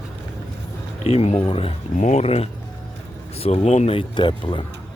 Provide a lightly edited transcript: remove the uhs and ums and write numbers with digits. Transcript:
І море, море солоне й тепле.